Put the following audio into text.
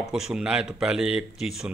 आपको सुनना है तो पहले एक चीज़ सुन।